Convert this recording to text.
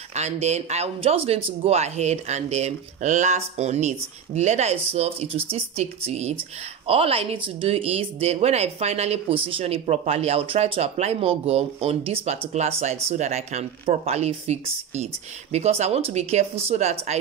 And then I'm just going to go ahead and then last on it. The leather is soft, it will still stick to it. All I need to do is then when I finally position it properly, I'll try to apply more gum on this particular side so that I can properly fix it, because I want to be careful so that I